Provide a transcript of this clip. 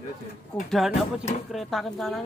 Kudane apa jenenge kereta kencana.